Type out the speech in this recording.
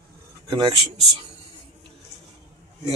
Connections.